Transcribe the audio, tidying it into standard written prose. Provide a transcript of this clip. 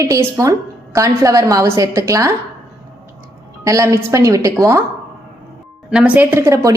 Teaspoon cornflour மாவு சேர்த்துக்கலாம். நல்லா மிக்ஸ் பண்ணி விட்டுக்குவோம். நம்ம சேர்த்துருக்கிற பொடி.